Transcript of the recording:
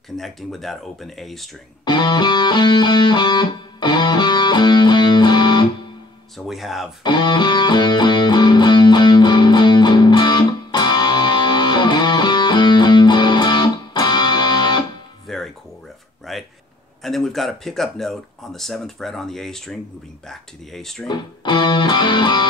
Connecting with that open A string. So we have very cool riff, right? And then we've got a pickup note on the 7th fret on the A string, moving back to the A string.